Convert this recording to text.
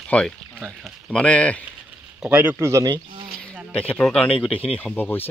হয়, মানে ককাইদেউকতো জানেই, তেখেতৰ কাৰণেই গোটেইখিনি সম্ভৱ হৈছে।